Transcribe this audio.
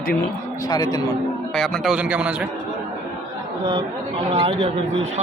3.5 মণ। ভাই, আপনারটা ওজন কেমন আসবে? আমরা আইডিয়া করছি।